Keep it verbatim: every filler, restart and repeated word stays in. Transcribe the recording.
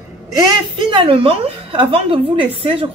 Et finalement, avant de vous laisser, je crois